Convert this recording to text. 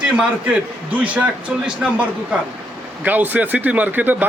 Market 241 number দোকান, Gausia city মার্কেটে।